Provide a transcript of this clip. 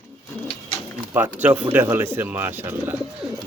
বাচ্চা ফুটে ফেলেছে মাশাল্লাহ।